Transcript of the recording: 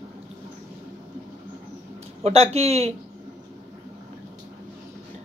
ওটা কি?